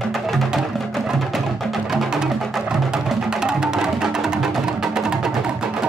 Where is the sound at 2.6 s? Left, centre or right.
Centre.